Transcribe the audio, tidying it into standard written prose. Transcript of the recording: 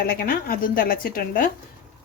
തിളയ്ക്കണം, അതും തിളച്ചിട്ടുണ്ട്.